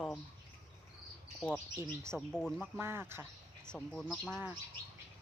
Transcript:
ม อวบอิ่มสมบูรณ์มากๆค่ะ สมบูรณ์มากๆ